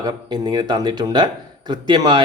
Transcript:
എന്നിങ്ങനെ തന്നിട്ടുണ്ട്. കൃത്യമായ.